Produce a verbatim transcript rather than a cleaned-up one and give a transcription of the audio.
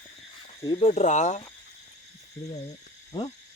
చెయ్యి పెట్టురా. ఇప్పుడు కాదు. ఆ?